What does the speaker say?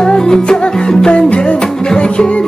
นจะเป็นยังไงคิด